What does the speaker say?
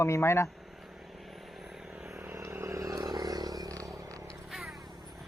มีไหมนะ